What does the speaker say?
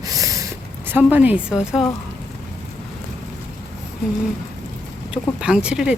선반에 있어서 조금 방치를.